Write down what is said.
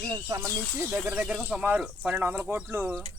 సంబంధించి దగ్గర దగ్గరకు సుమారు 1200 కోట్లు.